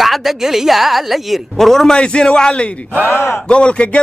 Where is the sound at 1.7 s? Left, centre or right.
Centre.